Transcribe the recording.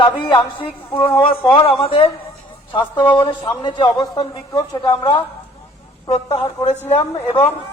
দাবি আংশিক পূরণ হওয়ার পর আমাদের স্বাস্থ্য ভবনের সামনে যে অবস্থান বিক্ষোভ সেটা আমরা প্রত্যাহার করেছিলাম এবং।